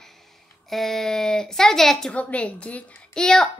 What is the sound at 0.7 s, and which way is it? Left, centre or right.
A child's voice, centre.